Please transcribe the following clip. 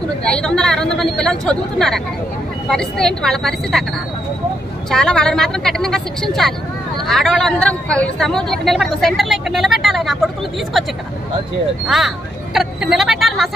500-600 మంది పిల్లలు చదువుతున్నారు అక్కడ. పరిస్థితి ఏంటి వాళ్ళ పరిస్థితి అక్కడ? చాలా వాళ్ళని మాత్రం కఠినంగా శిక్షించాలి. ఆడవాళ్ళందరం సమూహం ఇక్కడ నిలబెడతాం, సెంటర్లో ఇక్కడ నిలబెట్టాలి. నా కొడుకులు తీసుకొచ్చి ఇక్కడ నిలబెట్టాలి. మా.